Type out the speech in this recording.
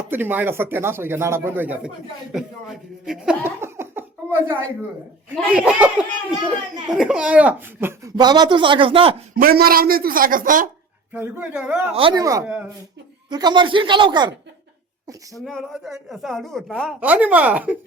तुम्ही मायला सत्यानाश होई नाडा बंद होई आता. अरे मायला. बाबा, तू सांगस ना, मै मराव नाही, तू सांगस ना. आणि मग तू का मरशील का लवकर? आणि मग.